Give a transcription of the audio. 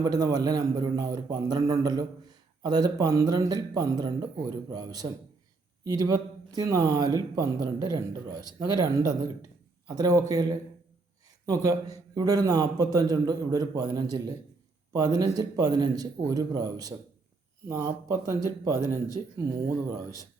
പറ്റുന്ന വല്ല നമ്പറുണ്ട്? ആ ഒരു 12 ഉണ്ടല്ലോ. അതായത് 12-ൽ 12 ഒരു പ്രാവശ്യം, 24-ൽ 12 രണ്ട് പ്രാവശ്യം. അതൊക്കെ രണ്ടെന്ന് കിട്ടി. അത്രയും ഓക്കെ അല്ലേ? നോക്കുക, ഇവിടെ ഒരു 45 ഉണ്ട്, ഇവിടെ ഒരു 15ഇല്ലേ? 15-ൽ 15 ഒരു പ്രാവശ്യം, 45-ൽ 15 മൂന്ന് പ്രാവശ്യം.